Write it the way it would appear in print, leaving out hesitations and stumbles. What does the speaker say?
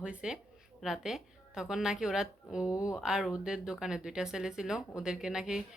হয়েছে রাতে, তখন নাকি ওরা ও আর ওদের দোকানে দুইটা ছেলে ছিল, ওদেরকে নাকি।